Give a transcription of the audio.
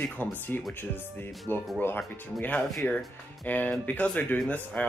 Columbus Heat, which is the local world hockey team we have here. And because they're doing this, I